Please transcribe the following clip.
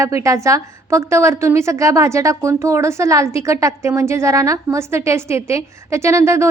पिठाचा. फक्त वरतून मी सगळ्या भाज्या टाकून थोडंसं लाल तिखट टाकते, म्हणजे जरा ना मस्त टेस्ट येते. त्याच्यानंतर.